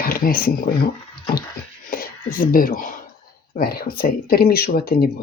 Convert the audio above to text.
Гарнесенько його от зберу. Верх оцей. Перемішувати не буду.